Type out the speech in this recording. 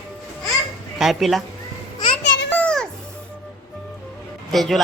काय पिला तेजूला?